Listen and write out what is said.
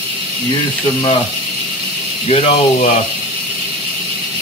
Use some good old